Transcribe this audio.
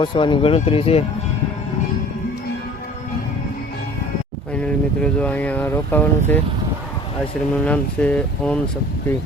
પહોંચવાની ગણતરી છે. ફાઇનલ મિત્રો, જો અહીંયા રોકાવાનું છે. આશ્રમનું નામ છે ઓમ શક્તિ.